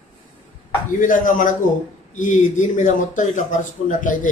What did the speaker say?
ఈ విధంగా మనకు ఈ దీని మీద మొత్తం ఇట్లా పరుచుకున్నట్లయితే.